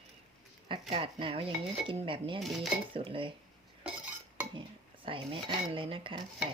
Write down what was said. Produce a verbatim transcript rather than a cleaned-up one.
อากาศหนาวอย่างนี้กินแบบนี้ดีที่สุดเลย เนี่ยใส่ไม่อั้นเลยนะคะ ใส่